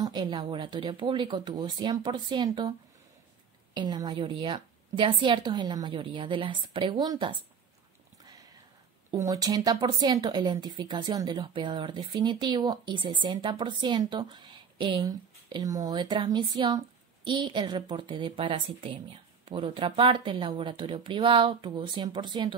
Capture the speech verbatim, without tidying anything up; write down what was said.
El laboratorio público tuvo cien por ciento en la mayoría de aciertos en la mayoría de las preguntas. Un ochenta por ciento en la identificación del hospedador definitivo y sesenta por ciento en el modo de transmisión y el reporte de parasitemia. Por otra parte, el laboratorio privado tuvo cien por ciento.